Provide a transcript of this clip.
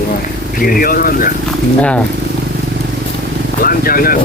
คิวเดียวเท่านั้นน่ะ หลังจากนั้น